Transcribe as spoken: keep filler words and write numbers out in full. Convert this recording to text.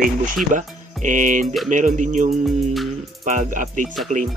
Rainbow Shiba. And meron din yung pag-update sa claim.